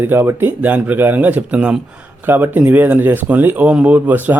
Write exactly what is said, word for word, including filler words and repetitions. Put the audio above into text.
కాబట్టి దాని ప్రకారంగా చెప్తున్నాం. కాబట్టి నివేదన చేసుకోండి. ఓం భూర్భువస్వః.